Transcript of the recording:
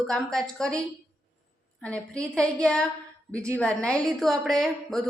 કામકાજ કરી અને ફ્રી થઈ ગયા. બીજી વાર નાહી લીધું આપણે બધું.